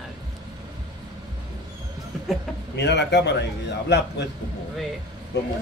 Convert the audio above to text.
Mira la cámara y habla pues como. Ve. Como.